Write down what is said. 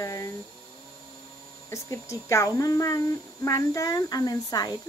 Es gibt die Gaumenmandeln an den Seiten.